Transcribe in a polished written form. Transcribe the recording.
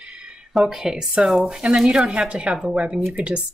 Okay, so, and then you don't have to have the webbing. You could just